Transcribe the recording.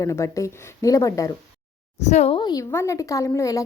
బట్టి నిలబడ్డారు. సో ఇవాళటి కాలంలో ఎలా